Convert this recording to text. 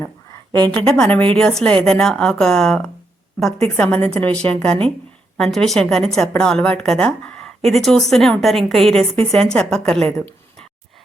ఏంటంటే మన వీడియోస్లో ఏదైనా ఒక భక్తికి సంబంధించిన విషయం కానీ మంచి విషయం కానీ చెప్పడం అలవాటు కదా, ఇది చూస్తూనే ఉంటారు. ఇంకా ఈ రెసిపీస్ ఏం చెప్పక్కర్లేదు.